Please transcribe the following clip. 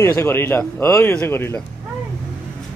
Ese gorila. Ay, ese gorila.